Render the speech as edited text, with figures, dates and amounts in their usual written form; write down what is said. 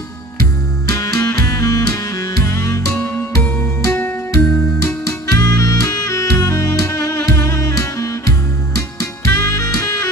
(no speech)